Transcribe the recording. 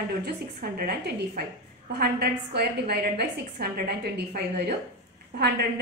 കണ്ടുപിടിച്ചു 625. അപ്പോൾ 100 square divided by 625 എന്ന് വരും. 100-ന്റെ.